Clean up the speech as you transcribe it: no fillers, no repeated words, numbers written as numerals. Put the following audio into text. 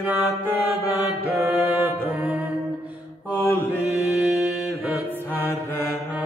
Över döden och livets Herre.